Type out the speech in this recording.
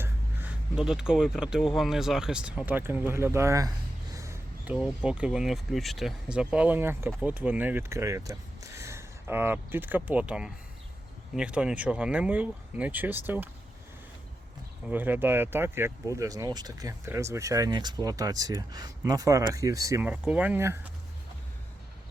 Додатковий протиугонний захист, отак він виглядає. То поки ви не включите запалення, капот ви не відкриєте. А під капотом ніхто нічого не мив, не чистив. Виглядає так, як буде знову ж таки при звичайній експлуатації. На фарах є всі маркування.